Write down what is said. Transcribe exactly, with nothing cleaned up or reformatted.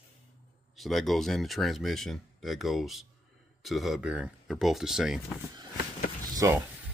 So that goes in the transmission, that goes to the hub bearing. They're both the same. So.